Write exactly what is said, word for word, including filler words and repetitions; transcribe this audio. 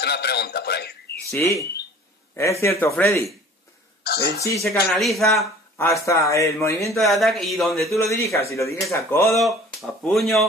Una pregunta por ahí. Sí, es cierto, Freddy. El chi se canaliza hasta el movimiento de ataque y donde tú lo dirijas, si lo diriges a codo, a puño.